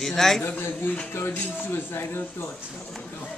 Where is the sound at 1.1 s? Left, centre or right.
Left.